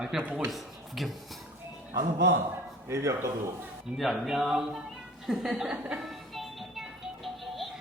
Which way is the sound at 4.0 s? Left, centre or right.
Centre.